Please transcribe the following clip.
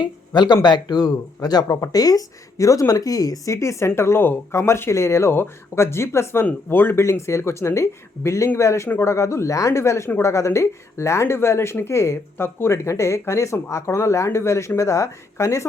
Welcome back to Raza Properties. ఈరోజు మనకి city సెంటర్లో కమర్షియల్ ఏరియాలో ఒక G+1 old building సేల్కి వచ్చిందండి. బిల్డింగ్ వాల్యుయేషన్ కూడా కాదు, ల్యాండ్ వాల్యుయేషన్ కూడా కాదండి. ల్యాండ్ వాల్యుయేషన్కే తక్కువ రేటుకి, అంటే కనీసం అక్కడ ఉన్న ల్యాండ్ వాల్యుయేషన్ మీద కనీసం